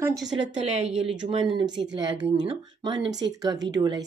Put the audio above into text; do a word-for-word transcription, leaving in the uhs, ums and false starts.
ከአንቺ ስለተለያየ ልጁ ማንንም ሴት ላይ ያገኝ ነው። ማንም ሴት ጋር ቪዲዮ ላይ።